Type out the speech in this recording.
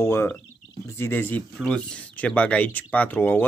Zi de zi plus ce bag aici 4 ouă.